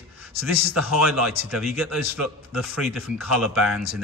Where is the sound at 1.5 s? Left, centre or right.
Centre.